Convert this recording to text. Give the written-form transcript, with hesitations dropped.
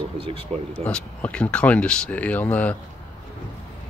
Has exploded. I can kind of see it on there.